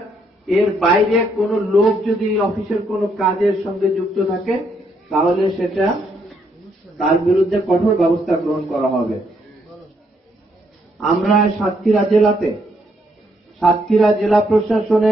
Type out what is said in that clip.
এর বাইরে কোনো লোক যদি অফিসের কোনো কাজের সঙ্গে যুক্ত থাকে তাহলে সেটা তার বিরুদ্ধে কঠোর ব্যবস্থা গ্রহণ করা হবে। আমরা সাতক্ষীরা জেলাতে সাতক্ষীরা জেলা প্রশাসনের।